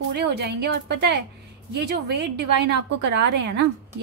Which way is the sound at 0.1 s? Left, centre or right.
Right.